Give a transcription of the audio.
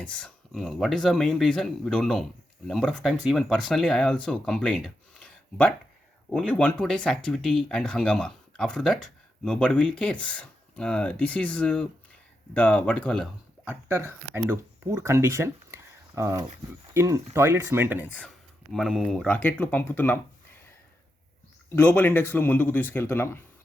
What is the main reason? We don't know. Number of times, even personally, I also complained, but only 1-2 days activity and hangama. After that, nobody will cares. This is the what you call utter and poor condition in toilets maintenance. మనము రాకెట్లు పంపుతున్నాం, global ఇండెక్స్లో ముందుకు తీసుకెళ్తున్నాం.